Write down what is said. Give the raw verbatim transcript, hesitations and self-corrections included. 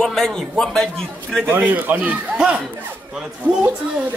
Wɔmɛnyi wɔmɛji. Oni oni. Ha. Wo ti yɛ.